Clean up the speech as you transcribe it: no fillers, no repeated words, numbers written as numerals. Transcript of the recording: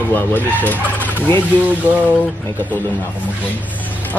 Magwawalis, oh. Sige, go! May katulong na ako magwalis.